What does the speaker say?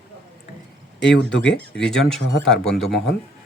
এই উদ্যোগে রিজন সহ তার বন্ধুমহল।